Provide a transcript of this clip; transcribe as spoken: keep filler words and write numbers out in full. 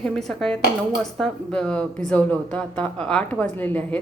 हे मी सकाळी आता नऊ वाजता भिजवलं होतं, आता आठ वाजलेले आहेत.